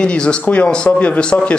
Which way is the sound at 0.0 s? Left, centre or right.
Centre.